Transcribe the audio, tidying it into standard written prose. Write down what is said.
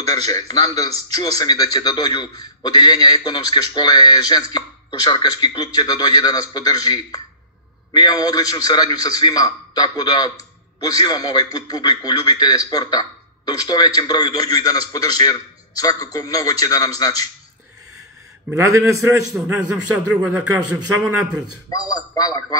Podrže. Znam da čuo sam i da će da dođu odeljenja ekonomske škole, ženski košarkaški klub će da dođe da nas podrži. Mi imamo odličnu saradnju sa svima, tako da pozivam ovaj put publiku, ljubitelje sporta, da u što većem broju dođu i da nas podrže, jer svakako mnogo će da nam znači. Miladine, srećno, ne znam šta drugo da kažem, samo napred. Hvala, hvala, hvala.